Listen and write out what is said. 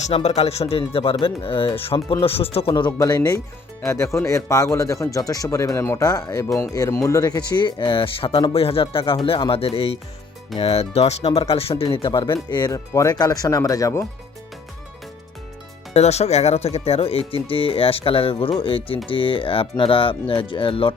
নম্বর কালেকশনটি নিতে পারবেন। সম্পূর্ণ সুস্থ, কোনো রোগবালাই নেই। দেখুন এর পাগুলো দেখুন যথেষ্ট পরিমাণে মোটা এবং এর মূল্য রেখেছি 97,000 টাকা হলে আমাদের এই 10 নম্বর কালেকশনটি নিতে পারবেন। এর পরে কালেকশনে আমরা যাব। দর্শক, 11 থেকে 13 এই তিনটি অ্যাশ কালারের গরু, এই তিনটি আপনারা লট।